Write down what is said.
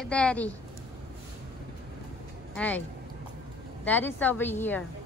Daddy. Hey, Daddy's over here.